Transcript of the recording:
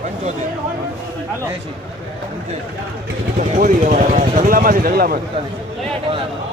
75, 80, 85. ઢગલામાંથી, ઢગલામાં.